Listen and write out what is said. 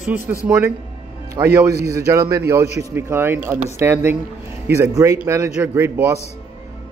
Jesus this morning. He's a gentleman. He always treats me kind, understanding. He's a great manager, great boss.